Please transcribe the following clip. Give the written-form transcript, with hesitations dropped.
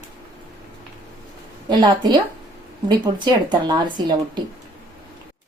எல்லாத்தையும் இப்படி பிடிச்சி எடுத்துடலாம் அரிசியில் ஒட்டி.